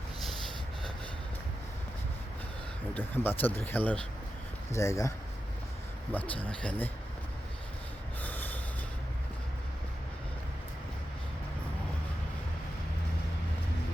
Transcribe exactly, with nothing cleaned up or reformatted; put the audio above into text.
এটা বাচ্চাদের খেলার জায়গা, বাচ্চারা খেলে।